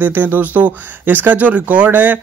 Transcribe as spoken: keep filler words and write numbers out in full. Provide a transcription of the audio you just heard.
देते हैं दोस्तों। इसका जो रिकॉर्ड है।